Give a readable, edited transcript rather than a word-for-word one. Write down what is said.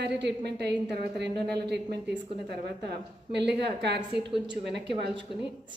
Treatment అయిన తర్వాత రెండో నెల ట్రీట్మెంట్ తీసుకున్న తర్వాత మెల్లిగా కార్ సీట్ కొంచెం వెనక్కి వాల్చుకుని.